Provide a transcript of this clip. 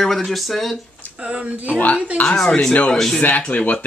What I just said? Do you have anything? I already know exactly what